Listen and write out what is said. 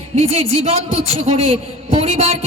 নিজের জীবন তুচ্ছ করে পরিবারকে।